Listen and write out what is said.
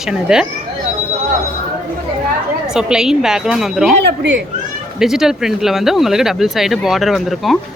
இது. So plain background வந்துடும். Digital பிரிண்டில் வந்து உங்களுக்கு double side border வந்திருக்கும்.